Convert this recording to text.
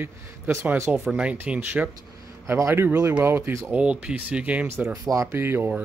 This one I sold for 19 shipped. I do really well with these old PC games that are floppy or